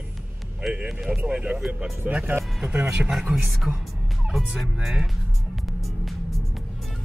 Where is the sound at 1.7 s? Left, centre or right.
Right.